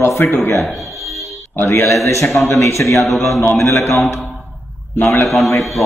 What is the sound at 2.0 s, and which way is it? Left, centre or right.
A man's voice, left.